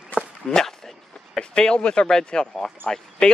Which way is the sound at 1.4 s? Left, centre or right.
Left.